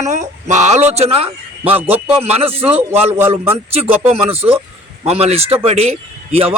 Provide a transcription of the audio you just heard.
మా ఆలోచన, మా గొప్ప మనస్సు, వాళ్ళు మంచి గొప్ప మనసు మమ్మల్ని ఇష్టపడి ఈ.